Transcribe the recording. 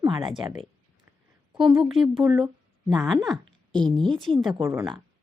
মারা যাবে। কুম্ভগ্রীব বলল, না না, এ নিয়ে চিন্তা করো না।